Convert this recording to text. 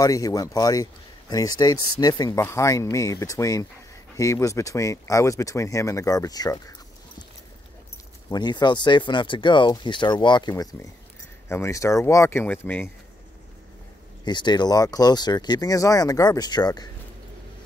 He went potty, and he stayed sniffing behind me I was between him and the garbage truck. When he felt safe enough to go, he started walking with me. And when he started walking with me, he stayed a lot closer, keeping his eye on the garbage truck.